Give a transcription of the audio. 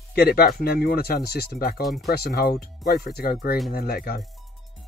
Get it back from them, you want to turn the system back on, press and hold, wait for it to go green and then let go.